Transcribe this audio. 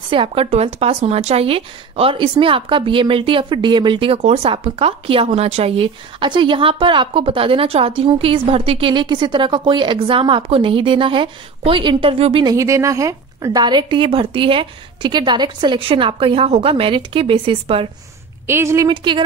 से आपका 12th पास होना चाहिए और इसमें आपका BMLT या फिर DMLT का कोर्स आपका किया होना चाहिए। अच्छा, यहाँ पर आपको बता देना चाहती हूँ कि इस भर्ती के लिए किसी तरह का कोई एग्जाम आपको नहीं देना है, कोई इंटरव्यू भी नहीं देना है, डायरेक्ट ये भर्ती है, ठीक है। डायरेक्ट सिलेक्शन आपका यहाँ होगा मेरिट के बेसिस पर। एज लिमिट की अगर